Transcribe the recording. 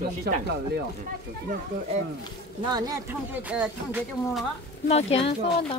No kiag xub ntau.